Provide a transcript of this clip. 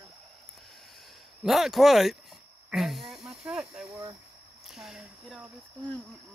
Not quite. Over at my truck, they were trying to get all this done.